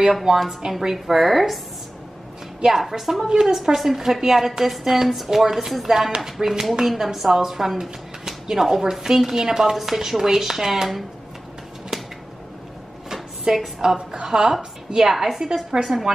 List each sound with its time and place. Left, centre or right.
0.1 s a woman's voice: centre
0.9 s a woman's voice: centre
2.7 s a woman's voice: centre
11.9 s a sound: centre
13.5 s a woman's voice: right